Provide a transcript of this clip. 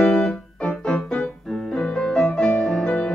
(no speech)